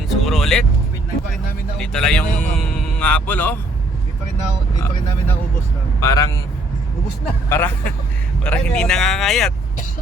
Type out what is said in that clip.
Siguro ulit. Hindi pa rin namin naubos. Dito lang yung apple, oh. Di pa rin namin naubos na. Parang Ubos na. Parang hindi nangangayat.